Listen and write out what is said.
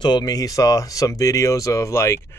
Told me he saw some videos of like